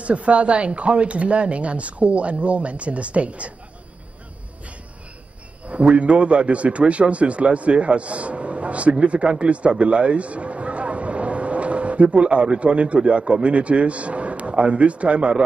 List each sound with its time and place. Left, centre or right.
0.0 s speech: right
5.7 s speech: right